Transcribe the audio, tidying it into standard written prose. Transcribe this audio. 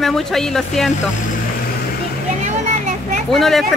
Mucho allí, lo siento. Sí, tiene una de fresa. Uno de